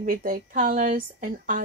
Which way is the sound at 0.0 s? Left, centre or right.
Right.